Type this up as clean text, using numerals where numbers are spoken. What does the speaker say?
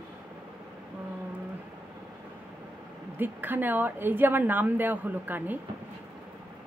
দীক্ষা নেওয়ার, এই যে আমার নাম দেওয়া হলো কানে।